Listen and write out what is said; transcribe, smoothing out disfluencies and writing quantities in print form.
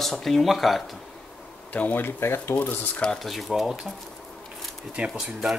Só tem uma carta. Então ele pega todas as cartas de volta e tem a possibilidade.